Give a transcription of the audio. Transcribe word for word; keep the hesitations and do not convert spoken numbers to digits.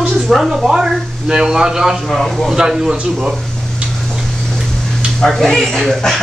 Just run the water. No, you don't lie, Josh. No, I'm going. You got you one too, bro. I can't even do that.